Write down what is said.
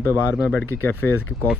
पे बाहर में बैठ के कैफ़े कॉफ़ी।